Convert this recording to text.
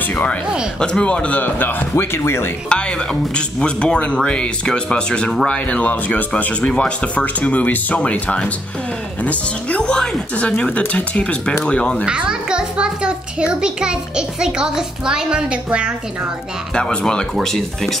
You. All right, let's move on to the Wicked Wheelie. I just was born and raised Ghostbusters, and Ryden loves Ghostbusters. We've watched the first two movies so many times, and this is a new one. This is a new, the tape is barely on there. I love Ghostbusters too because it's like all the slime on the ground and all that. That was one of the core scenes, the pink